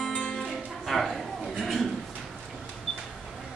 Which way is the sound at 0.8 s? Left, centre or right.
Centre.